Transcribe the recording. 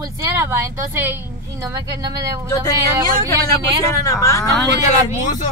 Pulsera, va, entonces, y no me Yo tenía miedo que me la pusieran a mano. Ah, te la puso.